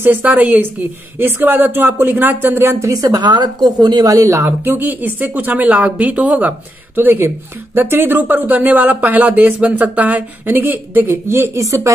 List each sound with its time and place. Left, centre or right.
0.0 s speech: right
2.9 s a woman's voice: right
4.5 s speech: right
7.0 s speech: right
11.6 s speech: right